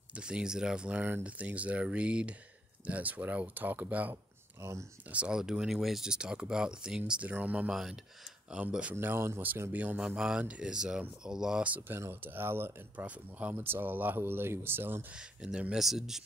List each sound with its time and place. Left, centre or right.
0.1 s speech: centre
4.6 s speech: right
5.1 s speech: centre
7.7 s speech: centre
8.5 s speech: centre
8.9 s speech: right; by 11.7 s centre
12.0 s speech: right
15.1 s speech: centre